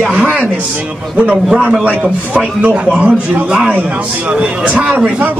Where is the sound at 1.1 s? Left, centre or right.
Right.